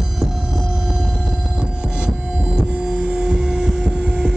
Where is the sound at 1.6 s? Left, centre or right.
Right.